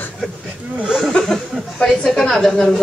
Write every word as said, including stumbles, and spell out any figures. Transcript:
Полиция Канады обнаружила.